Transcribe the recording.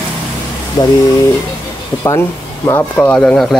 Dari depan, maaf kalau agak nggak kelihatan.